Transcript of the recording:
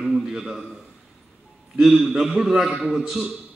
ఉంది కదా అన్నారు. దీనికి డబ్బులు రాకపోవచ్చు.